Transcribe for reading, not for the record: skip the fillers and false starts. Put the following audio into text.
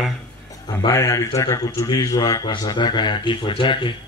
Ambaye alitaka kutulizwa kwa sadaka ya kifo chake.